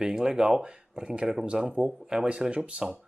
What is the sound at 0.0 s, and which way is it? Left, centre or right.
Speech, centre.